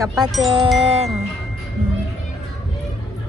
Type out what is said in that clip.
กับป้าแจง